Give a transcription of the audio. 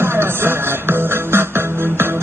Saat.